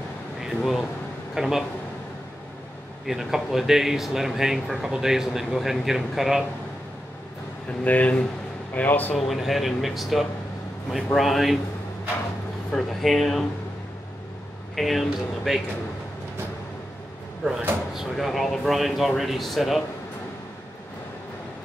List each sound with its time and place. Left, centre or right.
0.4 s air conditioning: centre
1.3 s a man's voice: centre
3.1 s speech: centre
7.8 s a man's voice: left
9.1 s speech: centre
12.7 s speech: centre
14.8 s speech: centre
17.4 s speech: centre